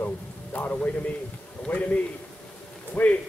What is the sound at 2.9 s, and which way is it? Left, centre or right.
Speech, left.